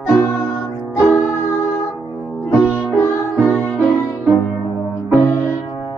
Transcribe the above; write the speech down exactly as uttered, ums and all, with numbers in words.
Ток-ток, Миколая любить.